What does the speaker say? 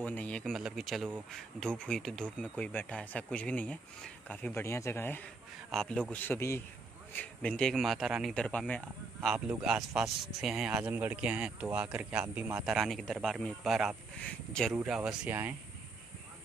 वो नहीं है कि मतलब कि चलो धूप हुई तो धूप में कोई बैठा, ऐसा कुछ भी नहीं है। काफ़ी बढ़िया जगह है। आप लोग उससे भी विनती है कि माता रानी के दरबार में आप लोग आसपास से हैं, आजमगढ़ के हैं, तो आकर के आप भी माता रानी के दरबार में एक बार आप ज़रूर अवश्य आएँ।